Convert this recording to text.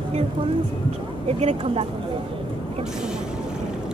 This one's it's gonna come back. It's gonna come back.